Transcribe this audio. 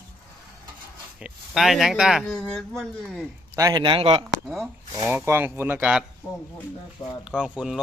ตาเฮ็ดหยังตา นี่เม็ดมันอยู่นี่ ตาเฮ็ดหยังก็ ฮะ อ๋อกล้องฝุ่นอากาศ กล้องฝุ่นอากาศ กล้องฝุ่น